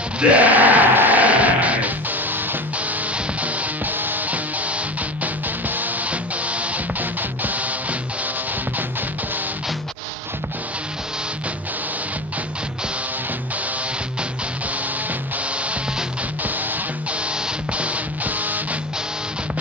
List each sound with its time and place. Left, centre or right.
0.2 s music: right
17.7 s music: right